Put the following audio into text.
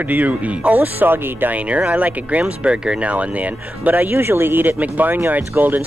Do you eat? Oh, Soggy Diner. I like a Grimm's Burger now and then, but I usually eat at McBarnyard's Golden